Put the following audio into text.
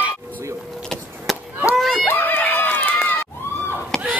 Leo.